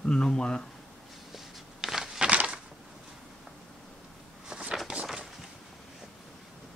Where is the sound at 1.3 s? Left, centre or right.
Centre.